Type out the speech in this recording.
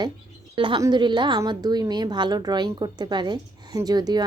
আলহামদুলিল্লাহ আমার দুই মেয়ে ভালো ড্রয়িং করতে পারে, যদিও।